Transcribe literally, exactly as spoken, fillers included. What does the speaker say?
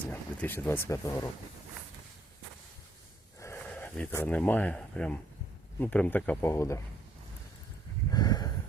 дві тисячі двадцять п'ятого року. Вітра немає, прям, ну прям така погода.